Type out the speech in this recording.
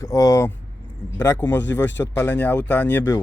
O braku możliwości odpalenia auta nie było.